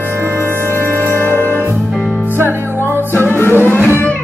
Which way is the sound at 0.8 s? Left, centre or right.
Left.